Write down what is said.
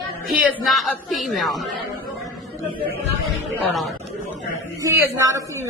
He is not a female. Hold on. He is not a female.